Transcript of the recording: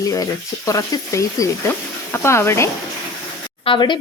കുറച്ച് സ്പേസ് കിട്ടും. അപ്പോൾ അവിടെ.